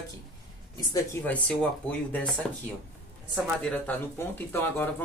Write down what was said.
Aqui. Isso daqui vai ser o apoio dessa aqui, ó. Essa madeira tá no ponto, então agora vamos.